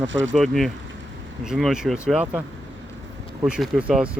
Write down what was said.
Напередодні жіночого свята хочу скористатися.